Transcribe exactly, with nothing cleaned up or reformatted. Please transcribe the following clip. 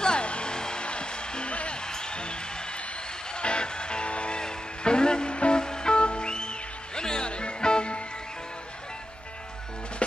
Right. Let me out of here.